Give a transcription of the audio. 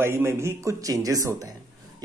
में भी कुछ चेंजेस होते हैं।